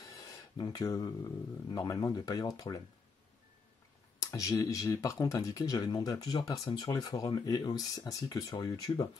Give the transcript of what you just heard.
Donc normalement il ne devait pas y avoir de problème. J'ai par contre indiqué que j'avais demandé à plusieurs personnes sur les forums et aussi, ainsi que sur YouTube.